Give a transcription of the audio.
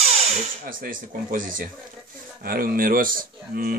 Deci asta este compoziția. Are un miros.